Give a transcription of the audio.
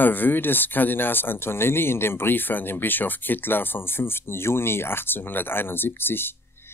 Aveu des Kardinals Antonelli in dem Briefe an den Bischof Kittler vom 5. Juni 1871.